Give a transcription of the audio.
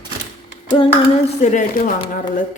ഇപ്പോൾ ഞാൻ സ്ഥിരമായിട്ട് വാങ്ങാറുള്ളത്.